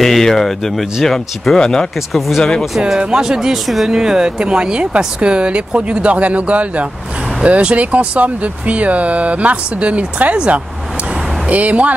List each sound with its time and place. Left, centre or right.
0.0 s speech: centre
2.1 s speech: centre
3.0 s speech: centre
3.6 s speech: centre
3.9 s speech: centre; by 11.9 s right